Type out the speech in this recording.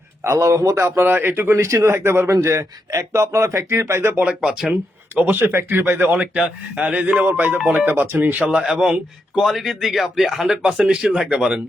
আল্লাহ রহমতে আপনারা এটুকু নিশ্চিন্ত থাকতে পারবেন যে এক তো আপনারা ফ্যাক্টরির প্রাইসে প্রোডাক্ট পাচ্ছেন, অবশ্যই ফ্যাক্টরির প্রাইসে অনেকটা রিজনেবল প্রাইসে প্রোডাক্টটা পাচ্ছেন ইনশাল্লাহ, এবং কোয়ালিটির দিকে আপনি 100% নিশ্চিন্ত থাকতে পারেন।